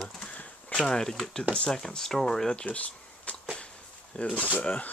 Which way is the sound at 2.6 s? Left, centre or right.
Left.